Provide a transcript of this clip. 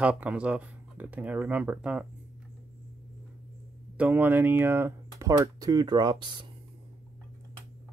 Top comes off. Good thing I remembered that. Don't want any part 2 drops.